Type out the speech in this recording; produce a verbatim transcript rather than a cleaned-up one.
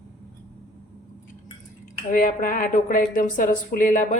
હવે આપણા આ ઢોકળા એકદમ સરસ ફૂલેલા બને.